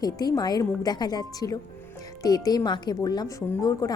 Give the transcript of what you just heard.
এতেই মায়ের মুখ দেখা যাচ্ছিল। তো এতেই মাকে বললাম সুন্দর করে।